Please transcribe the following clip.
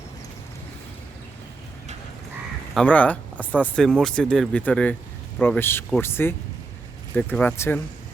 আমরা আস্তে আস্তে মসজিদের ভিতরে প্রবেশ করছি, দেখতে পাচ্ছেন।